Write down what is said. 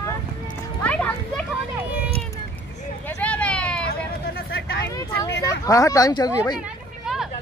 हाँ हाँ टाइम चल रही है भाई।